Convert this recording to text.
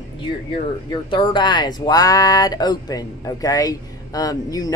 Your third eye is wide open, okay? You